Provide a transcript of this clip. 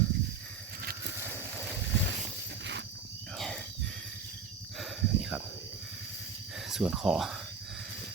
นี่ครับ ส่วนคอ